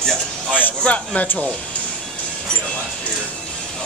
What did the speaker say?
Yeah. Oh, yeah. Scrap metal. Yeah, last year.